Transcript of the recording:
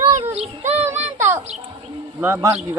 Mantap. La bak di.